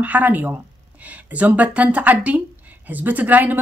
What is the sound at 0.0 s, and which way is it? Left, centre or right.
A woman's voice, right.